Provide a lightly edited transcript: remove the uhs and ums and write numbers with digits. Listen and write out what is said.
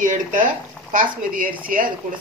எடுத்த பாஸ்மதி அரிசியை அது கூட.